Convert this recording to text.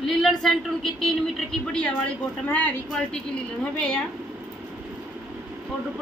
Linen santoon की 3 metre की बढ़िया वाली बॉटम है, हैवी क्वालिटी की लीलन है भैया। और।